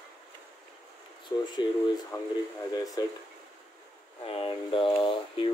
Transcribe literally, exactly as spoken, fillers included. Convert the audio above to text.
So Sheru is hungry, as I said, and uh, he.